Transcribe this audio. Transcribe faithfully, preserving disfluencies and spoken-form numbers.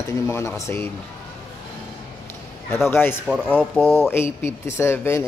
Natin yung mga nakasale. Ito guys, for Oppo A fifty-seven.